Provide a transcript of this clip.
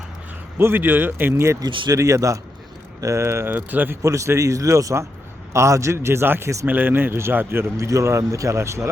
Bu videoyu emniyet güçleri ya da trafik polisleri izliyorsa acil ceza kesmelerini rica ediyorum videolarındaki araçlara.